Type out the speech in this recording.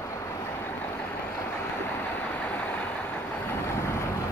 (no speech)